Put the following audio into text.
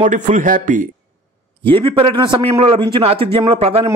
Modi full happy. AP పర్యటన సమయంలో లభించిన ఆతిథ్యంలో ప్రధాని.